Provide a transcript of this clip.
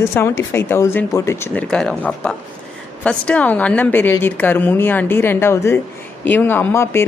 75,000 போட்டு வச்சுருந்துருக்காரு அவங்க அப்பா. ஃபஸ்ட்டு அவங்க அண்ணன் பேர் எழுதியிருக்காரு முனியாண்டி. ரெண்டாவது இவங்க அம்மா பேர்.